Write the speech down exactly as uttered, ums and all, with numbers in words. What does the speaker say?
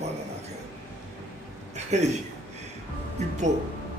இப்போ.